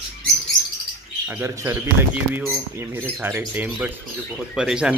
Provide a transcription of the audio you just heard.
अगर चर्बी लगी हुई हो, ये मेरे सारे टेम बर्ड्स मुझे बहुत परेशान।